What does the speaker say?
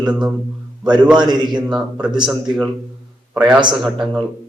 നിന്നും വരുവാനിരിക്കുന്ന പ്രതിസന്ധികൾ, പ്രയാസഘട്ടങ്ങൾ.